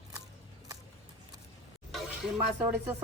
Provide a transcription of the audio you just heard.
हे मासवडीचं.